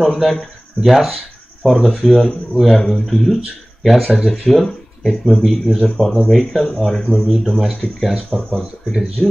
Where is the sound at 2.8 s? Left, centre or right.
Centre.